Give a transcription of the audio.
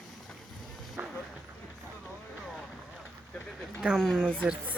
Там на озерце.